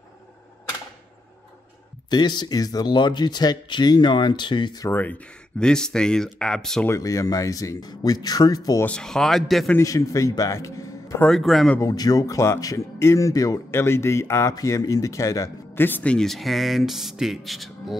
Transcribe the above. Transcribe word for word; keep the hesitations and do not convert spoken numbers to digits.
This is the Logitech G nine two three. This thing is absolutely amazing. With TrueForce high definition feedback, programmable dual clutch, and inbuilt L E D R P M indicator. This thing is hand stitched.